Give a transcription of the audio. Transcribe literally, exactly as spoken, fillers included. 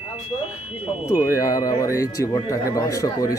তুই আর আমার এই জীবনটাকে নষ্ট করিস।